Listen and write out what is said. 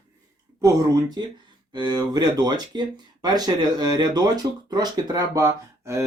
По ґрунті в рядочки. Перший рядочок трошки треба.